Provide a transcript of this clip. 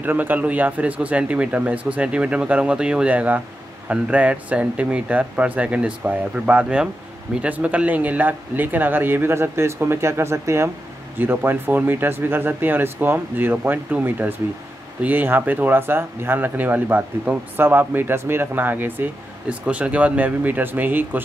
में कर लूँ या फिर इसको सेंटीमीटर में, इसको सेंटीमीटर में करूँगा तो ये हो जाएगा 100 सेंटीमीटर पर सेकंड स्क्वायर। फिर बाद में हम मीटर्स में कर लेंगे, लेकिन अगर ये भी कर सकते हो, इसको मैं क्या कर सकते हैं हम 0.4 मीटर्स भी कर सकते हैं और इसको हम 0.2 मीटर्स भी। तो ये यहाँ पे थोड़ा सा ध्यान रखने वाली बात थी। तो सब आप मीटर्स में ही रखना आगे से। इस क्वेश्चन के बाद मैं भी मीटर्स में ही क्वेश्चन।